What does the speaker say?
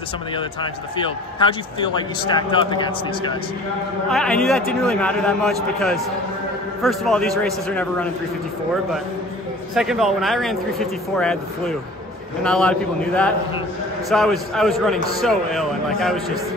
To some of the other times in the field. How'd you feel like you stacked up against these guys? I knew that didn't really matter that much because, first of all, these races are never running 3:54, but second of all, when I ran 3:54, I had the flu, and not a lot of people knew that. So I was running so ill, and like I was just